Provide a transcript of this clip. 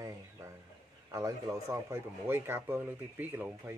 បាទឥឡូវគីឡូស26ការពងលើកទី2គីឡូ